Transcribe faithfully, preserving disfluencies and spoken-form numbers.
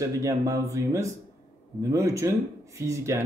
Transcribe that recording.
Degan mavzuyimiz nima uchun fizikani.